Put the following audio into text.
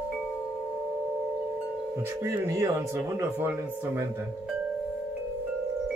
Und spielen hier unsere wundervollen Instrumente.